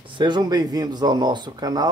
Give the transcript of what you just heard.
Sejam bem-vindos ao nosso canal.